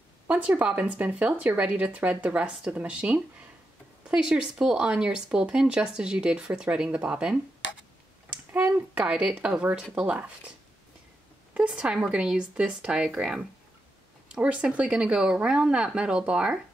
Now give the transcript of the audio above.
Once your bobbin's been filled, you're ready to thread the rest of the machine. Place your spool on your spool pin just as you did for threading the bobbin and guide it over to the left. This time we're going to use this diagram. We're simply going to go around that metal bar.